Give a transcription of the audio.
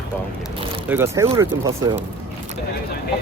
저희가 새우를 좀 샀어요.